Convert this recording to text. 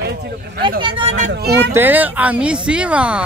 Ustedes a mí sí van.